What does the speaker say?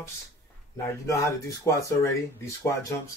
Now you know how to do squats already, these squat jumps.